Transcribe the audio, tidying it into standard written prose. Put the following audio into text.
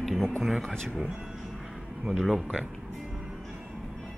리모컨을 가지고 한번 눌러볼까요?